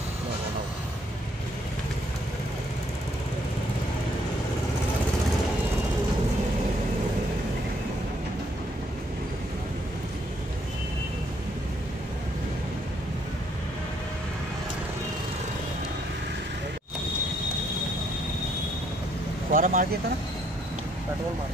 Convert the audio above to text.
फुहारा मार दिया था ना, पेट्रोल मार।